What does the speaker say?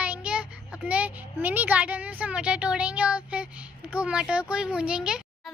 आएंगे अपने mini garden में से मटर तोड़ेंगे और फिर इनको मटर को ही भूंजेंगे।